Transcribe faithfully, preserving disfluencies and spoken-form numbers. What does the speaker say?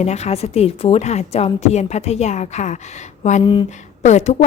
นะคะสตรีทฟู้ดหาดจอมเทียนพัทยาค่ะ วันเปิดทุกวัน